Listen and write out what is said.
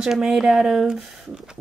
Are made out of.